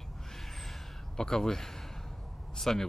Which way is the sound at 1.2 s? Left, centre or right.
Centre.